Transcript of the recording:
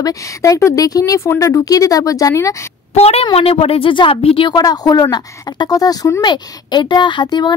তাই একটু দেখে নিয়ে ফোনটা ঢুকিয়ে দিই, তারপর জানি না পরে মনে পড়ে যে যা ভিডিও করা হলো না। একটা কথা শুনবে, এটা হাতিবাগান।